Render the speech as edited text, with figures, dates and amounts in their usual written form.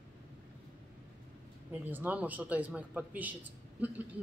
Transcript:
Я не знаю, может, кто-то из моих подписчиц.